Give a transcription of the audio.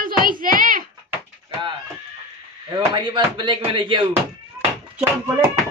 सही से। का एगो हमारे पास ब्लैक में नहीं किया। चल बोले।